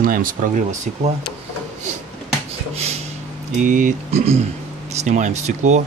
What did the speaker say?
Начинаем с прогрева стекла и снимаем стекло.